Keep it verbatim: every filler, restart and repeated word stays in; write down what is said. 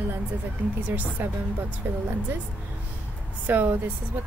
Lenses. I think these are seven bucks for the lenses. So this is what